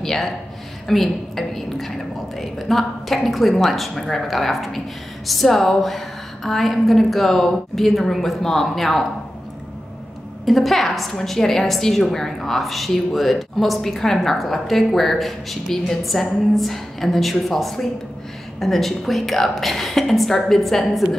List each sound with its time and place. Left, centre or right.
0.0 s a woman's voice: centre
10.4 s a woman's voice: centre